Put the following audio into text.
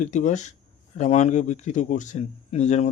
কৃত্তিবাস রামায়ণকে বিকৃত করছেন নিজের মতো।